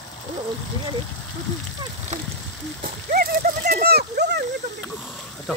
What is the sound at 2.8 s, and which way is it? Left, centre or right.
Speech, right.